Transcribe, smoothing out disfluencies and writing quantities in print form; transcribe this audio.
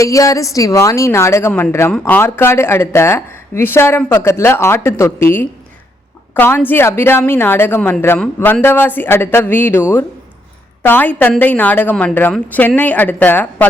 செய்யாறு ஸ்ரீ வாணி நாடக மன்றம், ஆற்காடு அடுத்த விஷாரம் பக்கத்தில் ஆட்டுத்தொட்டி. காஞ்சி அபிராமி நாடக மன்றம், வந்தவாசி அடுத்த வீடூர். தாய் தந்தை நாடக மன்றம், சென்னை அடுத்த.